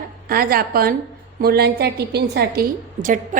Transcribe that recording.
आज आपण मुलांच्या टिफिनसाठी झटपट.